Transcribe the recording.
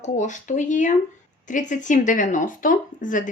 Коштує 37,90 за.